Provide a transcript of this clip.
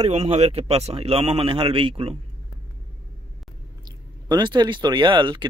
Y vamos a ver qué pasa y lo vamos a manejar el vehículo. Bueno, este es el historial que